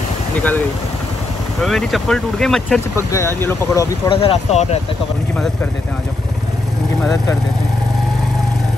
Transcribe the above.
निकल गई। तो मेरी चप्पल टूट गई, मच्छर चिपक गए यार। ये लो पकड़ो, अभी थोड़ा सा रास्ता और रहता है कवर। उनकी मदद कर देते हैं, आ जाओ उनकी मदद कर देते हैं।